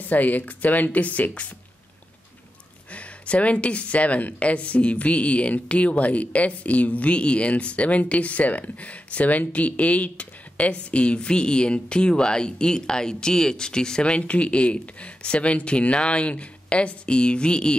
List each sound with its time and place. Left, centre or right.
0.0 s speech: left
2.9 s speech: left